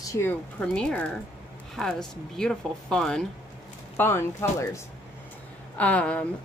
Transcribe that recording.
To Premier has beautiful, fun, fun colors.